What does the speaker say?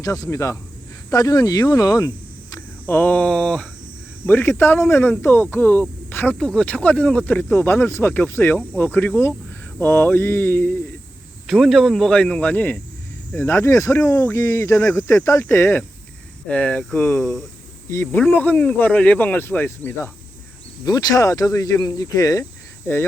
괜찮습니다. 따주는 이유는 뭐 이렇게 따놓으면은 또 그 바로 또 그 착과되는 것들이 또 많을 수밖에 없어요. 그리고 이 좋은 점은 뭐가 있는가 하니, 나중에 서류기 전에 그때 딸 때 이 물 먹은 과를 예방할 수가 있습니다. 누차 저도 지금 이렇게.